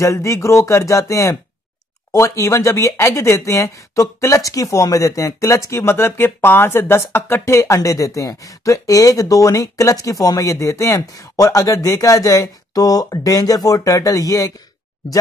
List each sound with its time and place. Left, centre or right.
0.0 s speech: left